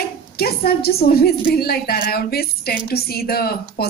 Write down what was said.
Guess I've just always been like that. I always tend to see the